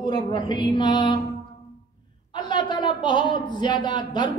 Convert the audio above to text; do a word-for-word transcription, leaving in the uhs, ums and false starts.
रहीमा। अल्लाह ताला बहुत ज़्यादा दर।